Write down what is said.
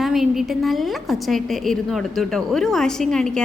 വേണ്ടിയിട്ട് നല്ല കൊച്ചായിട്ട് ഇരുന്ന് കൊടുത്തു കേട്ടോ. ഒരു വാശിയും കാണിക്കാതെ.